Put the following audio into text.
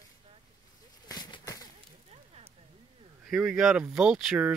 Here we got a vulture.